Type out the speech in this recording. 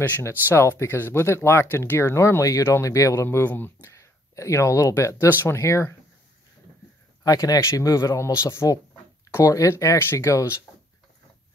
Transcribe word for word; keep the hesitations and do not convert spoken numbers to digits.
Itself, because with it locked in gear, normally you'd only be able to move them, you know, a little bit. This one here, I can actually move it almost a full quarter. It actually goes.